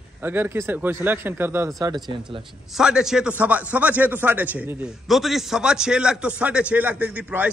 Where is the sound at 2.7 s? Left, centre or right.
Centre.